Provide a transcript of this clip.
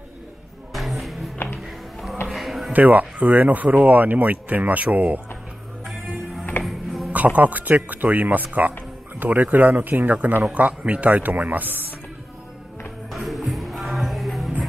では上のフロアにも行ってみましょう。価格チェックといいますか、どれくらいの金額なのか見たいと思います。